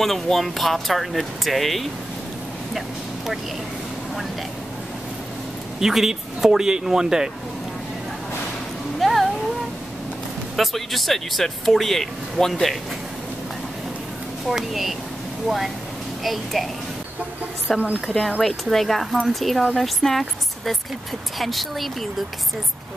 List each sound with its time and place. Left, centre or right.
0.0 s speech: centre
5.8 s speech: centre
9.0 s music: centre
10.5 s speech: centre
14.5 s speech: centre
17.7 s speech: right
18.0 s speech: centre